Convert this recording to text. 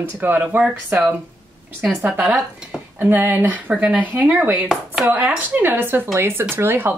To go out of work. So I'm just gonna set that up and then we're gonna hang our weights. So I actually noticed with lace, it's really helpful.